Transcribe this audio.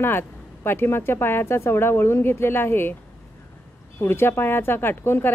पाठीमागच्या पायाचा चवडा वळून घेतलेला आहे. पुढच्या पायाचा काटकोन करायचा.